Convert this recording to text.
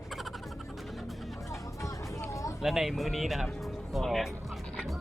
และในมื้อนี้นะครับ ก็